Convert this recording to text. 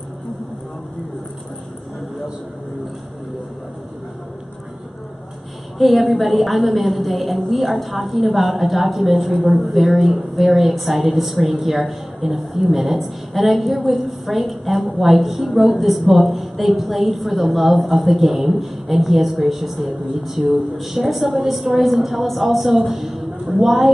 Hey everybody, I'm Amanda Day, and we are talking about a documentary we're very, very excited to screen here in a few minutes. And I'm here with Frank M. White. He wrote this book, They Played for the Love of the Game, and he has graciously agreed to share some of his stories and tell us also why